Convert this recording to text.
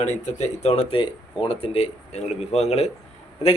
ഇത്തവണത്തെ ഓണത്തിന്റെ ഞങ്ങളുടെ വിഭവങ്ങൾ.